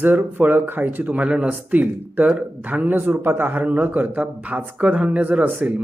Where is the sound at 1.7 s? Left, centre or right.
Right.